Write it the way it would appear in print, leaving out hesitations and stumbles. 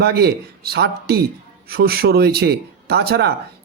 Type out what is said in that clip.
বিভাগে 60টি শস্য রয়েছে। তাছাড়া।